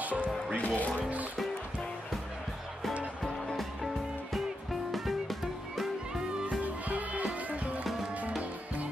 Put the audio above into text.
Rewards.